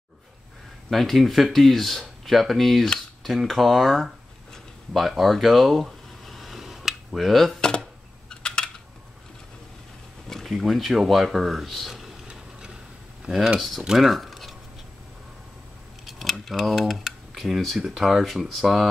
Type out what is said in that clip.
1950s Japanese tin car by Argo with working windshield wipers. Yes, it's a winner. Argo. Can't even see the tires from the side.